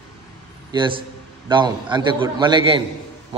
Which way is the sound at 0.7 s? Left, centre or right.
Centre.